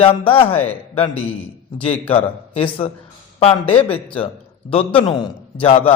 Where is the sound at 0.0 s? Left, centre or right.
Left.